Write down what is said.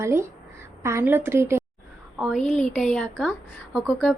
ప్యాన్లో 3 oil heat అయ్యాక ఒక్కొక్క.